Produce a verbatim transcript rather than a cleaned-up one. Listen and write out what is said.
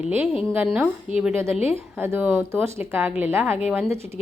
ಇಲ್ಲಿ ಹಿಂಗನ್ನು ಈ ವಿಡಿಯೋದಲ್ಲಿ ಅದು ತೋರಿಸ್ಲಿಕ್ಕೆ ಆಗಲಿಲ್ಲ. ಹಾಗೆ ಒಂದು ಚಿಟಿಕೆ.